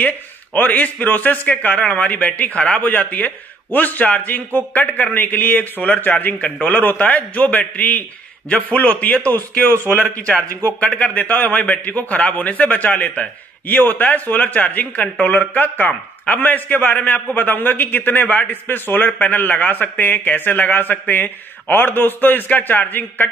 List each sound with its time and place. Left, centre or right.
0.0 s a man's voice: left